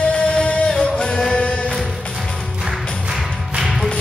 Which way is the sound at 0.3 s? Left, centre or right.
Left.